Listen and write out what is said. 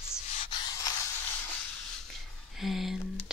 And